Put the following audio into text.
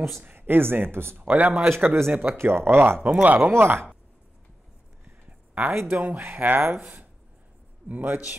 Exemplos. Olha a mágica do exemplo aqui, ó. Olha lá, vamos lá, vamos lá. I don't have much.